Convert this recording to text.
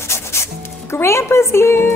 Grandpa's here.